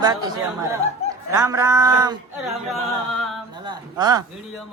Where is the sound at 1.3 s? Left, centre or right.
Centre.